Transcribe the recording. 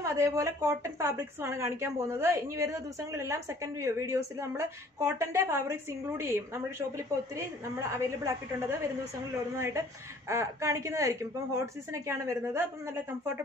അതേപോലെ കോട്ടൺ ഫാബ്രിക്സുമാണ് കാണിക്കാൻ പോകുന്നത്. ഇനി വരുന്ന ദിവസങ്ങളിലെല്ലാം സെക്കൻഡ് വീഡിയോസിൽ നമ്മൾ കോട്ടന്റെ ഫാബ്രിക്സ് ഇൻക്ലൂഡ് ചെയ്യും. നമ്മുടെ ഷോപ്പിൽ ഇപ്പോൾ ഒത്തിരി നമ്മൾ അവൈലബിൾ ആക്കിയിട്ടുണ്ടത്. വരുന്ന ദിവസങ്ങളിൽ ഓരോന്നായിട്ട് കാണിക്കുന്നതായിരിക്കും. ഇപ്പം ഹോട്ട് സീസൺ ഒക്കെയാണ് വരുന്നത്. അപ്പം നല്ല കംഫർട്ടബിൾ.